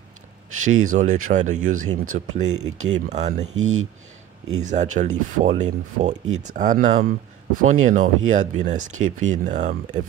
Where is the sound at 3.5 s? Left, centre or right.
Right.